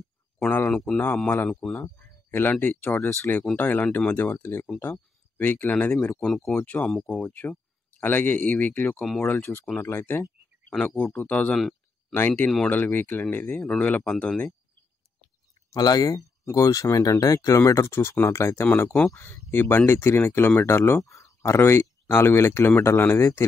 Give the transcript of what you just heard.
కొనాలనుకున్నా, అమ్మాలనుకున్నా ఎలాంటి చార్జెస్ లేకుండా, ఎలాంటి మధ్యవర్తి లేకుండా వెహికల్ అనేది మీరు కొనుక్కోవచ్చు, అమ్ముకోవచ్చు. అలాగే ఈ వెహికల్ యొక్క మోడల్ చూసుకున్నట్లయితే మనకు 2019 మోడల్ వెహికల్ అండి ఇది, 2019. అలాగే ఇంకో విషయం ఏంటంటే కిలోమీటర్ చూసుకున్నట్లయితే మనకు ఈ బండి తిరిగిన కిలోమీటర్లు 64,000 కిలోమీటర్లు అనేది.